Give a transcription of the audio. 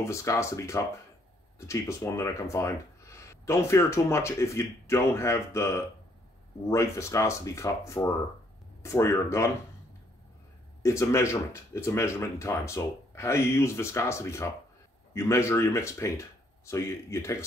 Viscosity cup, the cheapest one that I can find. Don't fear too much if you don't have the right viscosity cup for your gun. It's a measurement. It's a measurement in time. So how you use viscosity cup, you measure your mixed paint. So you take a